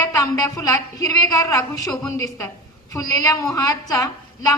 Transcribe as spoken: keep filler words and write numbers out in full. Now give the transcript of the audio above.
तांबड्या फुलात हिरवेगार राघू शोभून दिसतात. फुललेल्या मोहाचा लांब.